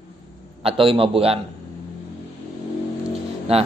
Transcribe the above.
atau 5 bulan. Nah,